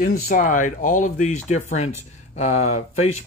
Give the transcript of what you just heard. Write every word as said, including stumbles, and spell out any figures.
Inside all of these different uh, face